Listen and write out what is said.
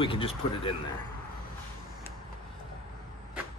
We can just put it in there.